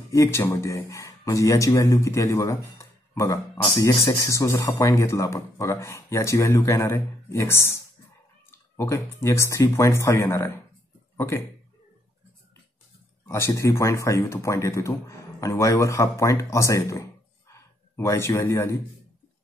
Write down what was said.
एकच्या मध्ये आहे. म्हणजे याची व्हॅल्यू किती आली बघा. बघा, असं एक्स ॲक्सिसवर जर हा पॉईंट घेतला आपण, बघा, याची व्हॅल्यू काय येणार आहे? X, okay, x 3.5 येणार आहे. ओके, अशी 3.5 तो पॉईंट येतोय तो आणि वायवर हा पॉईंट असा येतोय. वायची व्हॅल्यू आली.